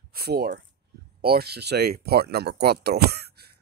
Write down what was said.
4. Or I should say part number cuatro.